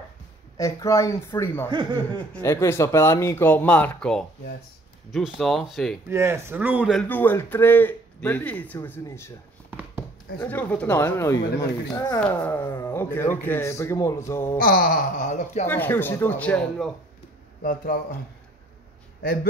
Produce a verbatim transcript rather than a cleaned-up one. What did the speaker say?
E Crying Freeman. E questo per l'amico Marco. Yes. Giusto? Sì. Yes, l'uno, il due, il tre. Di- Bellissimo che si unisce. Non ci avevo fatto caso. No, nemmeno io, non ho visto. Ah, ok, ok, perché mo lo so. Ah, l'ho chiamato. Perché è uscito l'altra uccello? L'altra. È.